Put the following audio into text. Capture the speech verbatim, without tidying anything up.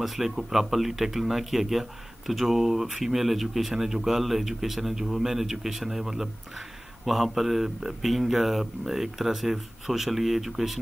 मसले को properly tackle ना किया गया तो जो फीमेल एजुकेशन है, जो गर्ल एजुकेशन है, जो वुमेन एजुकेशन है, मतलब वहाँ पर बीइंग एक तरह से सोशली एजुकेशन।